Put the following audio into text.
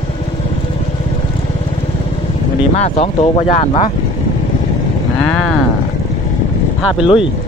มื้อนี้มาสองตัวบ่ย่านวะ พาไปลุย